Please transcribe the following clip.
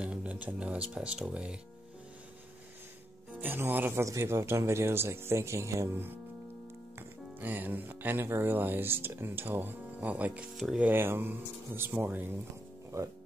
Nintendo has passed away. And a lot of other people have done videos like thanking him. And I never realized until, well, like 3 a.m. this morning what